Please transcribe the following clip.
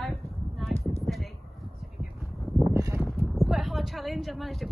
Nice and steady. Should be good. It's quite a hard challenge. I've managed it.